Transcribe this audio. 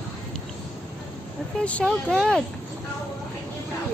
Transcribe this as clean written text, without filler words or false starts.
It feels so good.